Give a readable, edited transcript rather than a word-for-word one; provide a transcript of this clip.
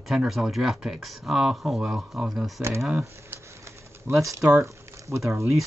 10 or so draft picks. Oh well, I was going to say, huh? Let's start with our least